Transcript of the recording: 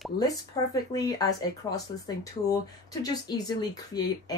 List Perfectly as a cross-listing tool to just easily create